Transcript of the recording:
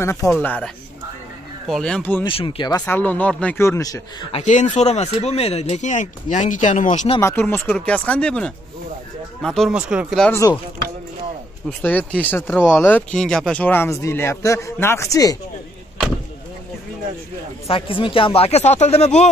Mana pollari. Poli ham polni shumka va salonni ortidan ko'rinishi. Aka, endi so'ramasak bo'lmaydi, lekin yangi kani mashina, motor mos korobkasi qanday buni? Motor mos korobkalari zo'r. Ustaga tekshirtirib olib, keyin gaplashaveramiz deyilyapti. Narxichi? 8000 kam bu. Aka, sotildimi bu?